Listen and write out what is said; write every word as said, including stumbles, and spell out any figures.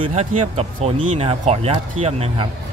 คือถ้าเทียบกับ Sony นะครับ ขออนุญาตเทียบนะครับ